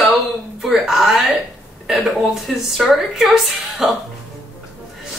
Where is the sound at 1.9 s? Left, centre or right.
Centre.